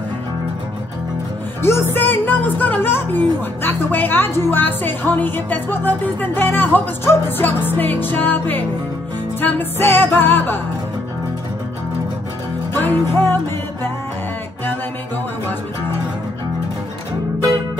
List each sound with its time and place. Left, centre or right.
1.6 s a woman's voice: left
12.7 s a woman's voice: left